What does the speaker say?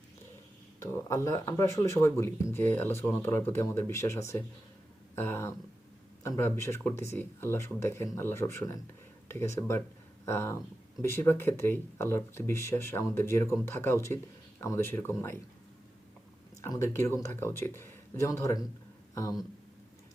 তো আল্লাহ, আমরা আসলে সবাই বলি যে আল্লাহ সুবহানাহু ওয়া তাআলার প্রতি আমাদের বিশ্বাস আছে, আমরা বিশ্বাস করতেছি আল্লাহ সব দেখেন, আল্লাহ সব শুনেন, ঠিক আছে। বাট বেশিরভাগ ক্ষেত্রেই আল্লাহর প্রতি বিশ্বাস আমাদের যেরকম থাকা উচিত আমাদের সেরকম নাই। আমাদের কীরকম থাকা উচিত, যেমন ধরেন